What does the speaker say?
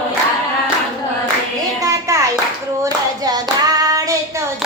આરામ કરે. કાકા અક્રૂર જગાડે તો.